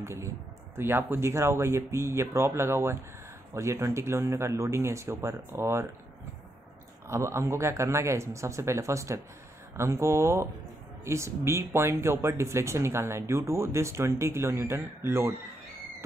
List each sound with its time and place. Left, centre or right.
0.7 s speech: right
7.1 s speech: right